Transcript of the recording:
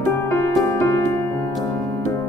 (no speech)